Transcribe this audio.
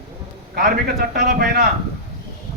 కార్మిక చట్టాల పైన.